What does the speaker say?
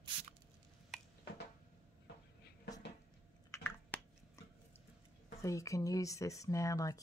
So you can use this now like